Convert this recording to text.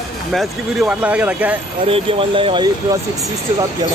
Match की पूरी वाट लगा के रखा है। और एक ये बंदा है भाई पूरा 6 के साथ खेल।